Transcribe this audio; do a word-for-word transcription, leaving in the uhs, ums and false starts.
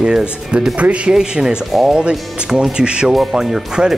Is the depreciation is all that's going to show up on your credit.